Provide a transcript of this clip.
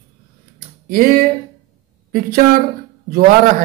ये पिक्चर जो आ रहा है।